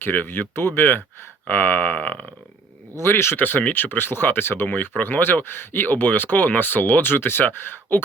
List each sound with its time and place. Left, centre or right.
0.0 s speech: left
2.9 s speech: left
3.4 s speech: left